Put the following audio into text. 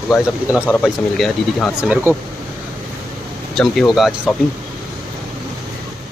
Guys अब इतना सारा पैसा मिल गया है दीदी के हाथ से मेरे को, जम के होगा आज शॉपिंग।